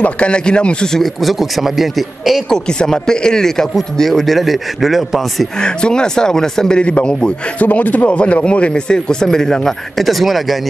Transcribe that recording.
Bakanaki na mosusu ezokokisama bien te, ekokisama mpe eleka kutu au-delà de leur pensée. Soki ngai nasalaka boye, nasambeleli bango boye, soki bango tutu mpe bavanda, bakomo remercier kosambelela nga enta, soki ngai na gagné.